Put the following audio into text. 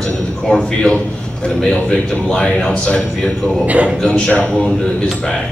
Into the cornfield, and a male victim lying outside the vehicle with one gunshot wound to his back.